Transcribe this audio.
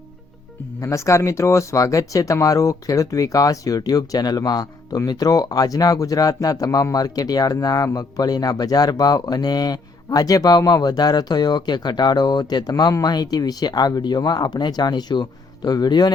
નમસ્કાર મિત્રો, સ્વાગત છે તમારું ખેડૂત વિકાસ યુટ્યુબ ચેનલમાં. તો મિત્રો, આજના ગુજરાતના તમામ માર્કેટ યાર્ડના મગફળીના બજાર ભાવ અને આજે ભાવમાં વધારો થયો કે ઘટાડો તે તમામ માહિતી વિશે આ વિડીયોમાં આપણે જાણીશું. તો વિડીયોને